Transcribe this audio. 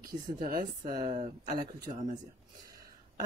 Qui s'intéressent à la culture amazigh.